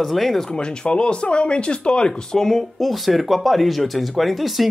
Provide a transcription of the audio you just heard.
Lendas, como a gente falou, são realmente históricos, como o cerco a Paris de 845,